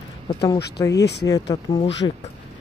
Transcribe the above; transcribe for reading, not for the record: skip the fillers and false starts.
Потому что если этот мужик